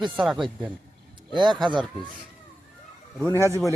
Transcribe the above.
Piece ছাড়া করে দেন, 1000 piece. Rooney হাজি বলে।